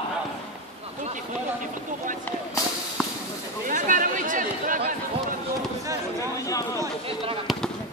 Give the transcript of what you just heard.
Draga, rămâi centru, Draga.